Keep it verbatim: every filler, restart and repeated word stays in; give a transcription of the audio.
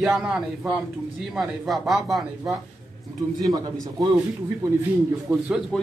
Kijana anaivaa mtu mzima, anaivaa baba, anaivaa mtu mzima kabisa. Kwa hiyo vitu vipo ni vingi, of course siwezi.